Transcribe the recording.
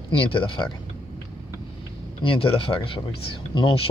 Niente da fare. Niente da fare, Fabrizio. Non so.